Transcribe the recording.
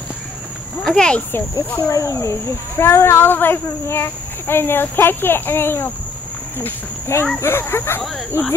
Okay, so this is what you do. You throw it all the way from here, and they'll catch it, and then you'll do something. You